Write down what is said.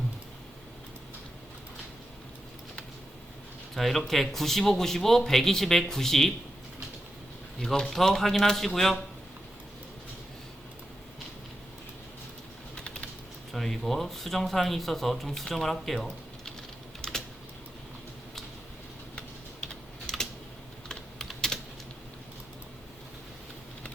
자, 이렇게 95, 95, 120에 90 이거부터 확인하시고요. 저는 이거 수정사항이 있어서 좀 수정을 할게요.